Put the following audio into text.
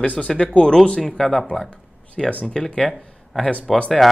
Se você decorou o significado da placa. Se é assim que ele quer, a resposta é A.